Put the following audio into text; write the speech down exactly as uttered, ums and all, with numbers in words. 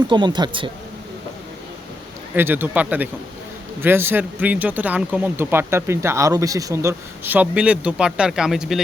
Uncommon থাকছে। এই যে দোপাট্টা দেখুন, ড্রেসের প্রিন্ট যতটা আনকমন, দোপাট্টার প্রিন্টটা আরও বেশি সুন্দর। সব মিলে দোপাট্টার কামিজ মিলে।